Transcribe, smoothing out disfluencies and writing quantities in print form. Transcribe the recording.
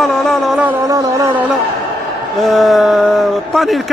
لا لا لا لا لا لا لا لا لا، بانينكا.